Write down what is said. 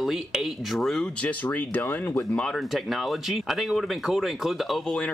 Elite 8 Drew just redone with modern technology. I think it would have been cool to include the oval